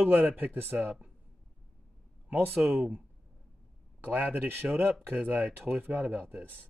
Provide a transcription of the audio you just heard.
Glad I picked this up. I'm also glad that it showed up because I totally forgot about this.